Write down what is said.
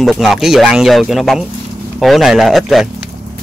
Bột ngọt với dầu ăn vô cho nó bóng. Ổ này là ít rồi.